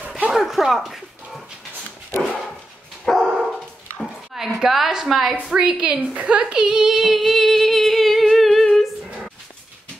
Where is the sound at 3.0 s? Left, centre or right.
Centre.